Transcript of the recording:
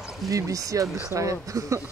BBC отдыхает.